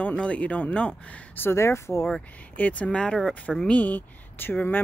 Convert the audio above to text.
Don't know that you don't know. So therefore, it's a matter for me to remember.